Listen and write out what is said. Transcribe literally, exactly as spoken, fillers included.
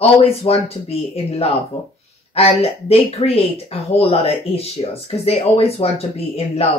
Always want to be in love. And they create a whole lot of issues because they always want to be in love.